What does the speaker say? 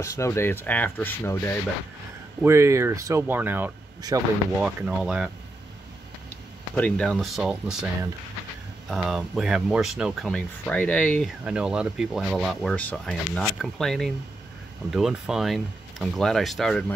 Snow day, it's after snow day, but we're so worn out, shoveling the walk and all that, putting down the salt and the sand. We have more snow coming Friday. I know a lot of people have a lot worse, so I am not complaining. I'm doing fine. I'm glad I started my